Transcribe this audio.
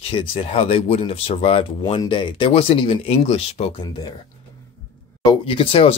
kids and how they wouldn't have survived one day. There wasn't even English spoken there. So you could say I was